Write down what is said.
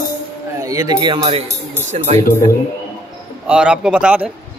ये देखिए हमारे म्यूजिशियन भाई लोग हैं। और आपको बता दें।